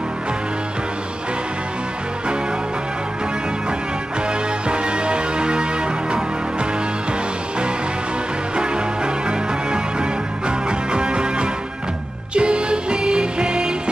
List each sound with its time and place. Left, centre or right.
4.3 s music: right
8.5 s music: right